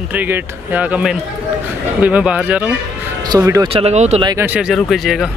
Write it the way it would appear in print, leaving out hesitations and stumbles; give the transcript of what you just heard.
Entry gate यहाँ का main. अभी मैं बाहर जा रहा हूँ। सो वीडियो अच्छा लगा हो तो like and share जरूर कीजिएगा।